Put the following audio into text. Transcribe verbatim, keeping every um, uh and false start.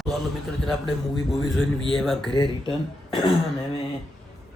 તો હાલો મિત્રો, અત્યારે આપણે મૂવી બૂવી જોઈને વી આવ્યા ઘરે રિટર્ન અને હવે.